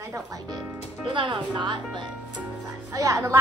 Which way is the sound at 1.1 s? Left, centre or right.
Right.